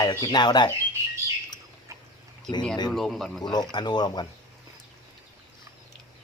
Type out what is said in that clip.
เดี๋ยวคลิปหน้าก็ได้ คลิปนี้อนุโลมก่อน อนุโลมกัน